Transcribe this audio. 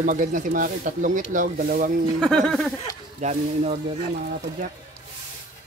Magad na si Maki, tatlong itlog, dalawang dami yung in-order niya mga kapadyak.